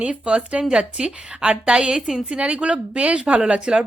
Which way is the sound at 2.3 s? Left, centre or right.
Right.